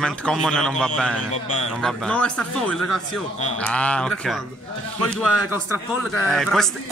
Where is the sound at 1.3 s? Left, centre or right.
Centre.